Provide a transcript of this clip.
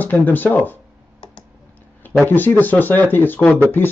Muslim themselves. Like you see the society, it's called the Peace.